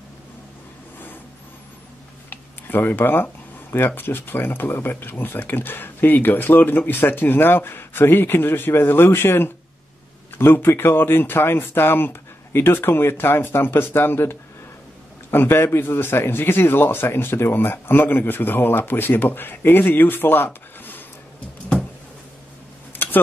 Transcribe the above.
Sorry about that. The app's just playing up a little bit, just 1 second. Here you go, it's loading up your settings now. So here you can adjust your resolution, loop recording, timestamp. It does come with a timestamp as standard, and various other settings. You can see there's a lot of settings to do on there. I'm not going to go through the whole app with you, but it is a useful app. So